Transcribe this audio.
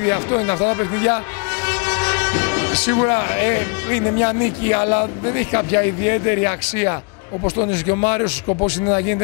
Αυτό είναι αυτά τα παιχνίδια. Σίγουρα είναι μια νίκη, αλλά δεν έχει κάποια ιδιαίτερη αξία. Όπως τόνισε και ο Μάριος, ο σκοπός είναι να γίνεται.